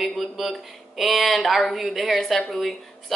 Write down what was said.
Lookbook, and I reviewed the hair separately.